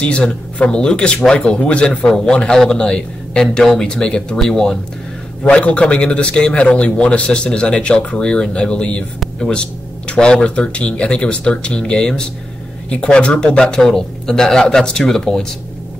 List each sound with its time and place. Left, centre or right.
0.0 s a man's voice: left
2.5 s a man's voice: centre
5.4 s a man's voice: left; by 15.4 s centre